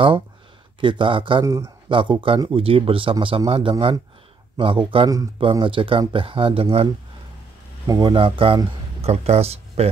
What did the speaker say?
Kita akan lakukan uji bersama-sama dengan melakukan pengecekan pH dengan menggunakan kertas pH.